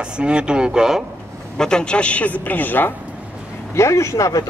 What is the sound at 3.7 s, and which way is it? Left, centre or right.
Speech, left.